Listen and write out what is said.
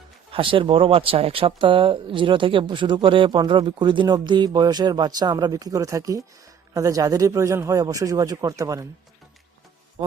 হাঁসের বড় বাচ্চা এক সপ্তাহ 0 থেকে শুরু করে 15-20 দিন অবধি বয়সের বাচ্চা আমরা বিক্রি করে থাকি। আপনাদের যাদেরই প্রয়োজন হয় অবশ্যই যোগাযোগ করতে পারেন।